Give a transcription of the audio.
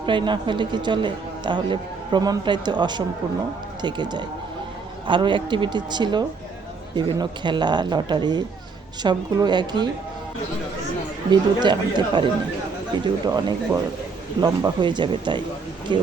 Fry না হলে কি চলে? তাহলে ভ্রমণটাই তো অসম্পূর্ণ থেকে যায়। আরও অ্যাক্টিভিটি ছিল, বিভিন্ন খেলা, লটারি, সবগুলো একই ভিডিওতে আনতে পারিনি, ভিডিওটা অনেক বড় লম্বা হয়ে যাবে তাই। কেউ।